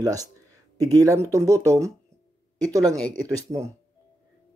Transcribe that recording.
Last. Pigilan mo itong bottom, ito lang i-twist mo.